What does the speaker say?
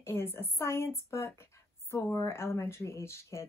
Is a science book for elementary aged kids.